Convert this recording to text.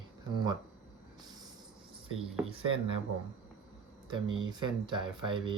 ทั้งหมด 4 เส้นนะครับผม จะมีเส้นจ่ายไฟ